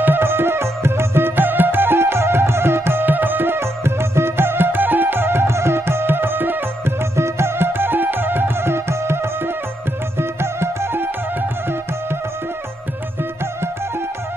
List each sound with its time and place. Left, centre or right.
0.0 s music: right
7.2 s music: right